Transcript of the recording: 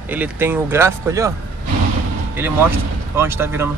Ele tem o gráfico ali, ó. Ele mostra pra onde tá virando.